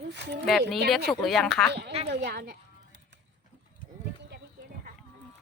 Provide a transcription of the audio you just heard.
แบบนี้เรียกสุกหรือยังคะ ยาวๆเนี่ย